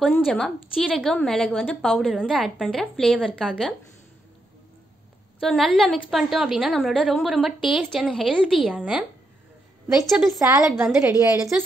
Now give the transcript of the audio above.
கொஞ்சமாக சீரகம் மிளகு வந்து பவுடர் வந்து ஆட் பண்ணுறேன் ஃப்ளேவருக்காக. ஸோ நல்லா மிக்ஸ் பண்ணிட்டோம் அப்படின்னா நம்மளோட ரொம்ப ரொம்ப டேஸ்ட் அண்ட் ஹெல்த்தியான வெஜிடபிள் சாலட் வந்து ரெடி ஆகிடுச்சு.